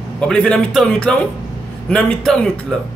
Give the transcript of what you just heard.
W ap leve nan mitan nwit lan wi. Nan mitan nwit lan.